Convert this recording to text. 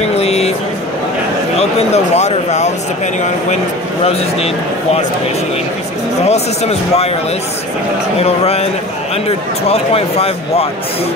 Open the water valves depending on when roses need water, basically. The whole system is wireless. It'll run under 12.5 watts.